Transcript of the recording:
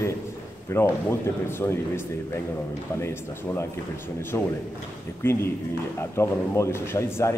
Però molte persone di queste che vengono in palestra sono anche persone sole e quindi trovano un modo di socializzare.